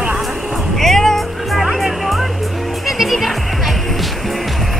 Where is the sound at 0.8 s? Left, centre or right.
Centre.